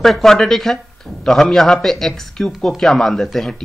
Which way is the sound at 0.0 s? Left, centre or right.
Centre.